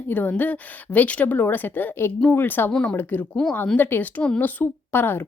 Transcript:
இது வந்து வெஜிடபிளோட சேர்த்து எக் நூடுல்ஸாகவும் நம்மளுக்கு இருக்கும். அந்த டேஸ்ட்டும் இன்னும் சூப்பராக இருக்கும்.